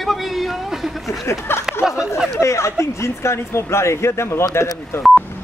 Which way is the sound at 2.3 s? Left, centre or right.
Left.